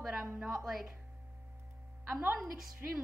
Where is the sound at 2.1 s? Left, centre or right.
Right.